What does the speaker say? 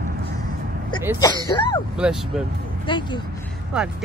It's bless you, baby. Thank you.